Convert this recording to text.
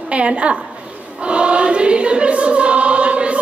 And up. Underneath the mistletoe.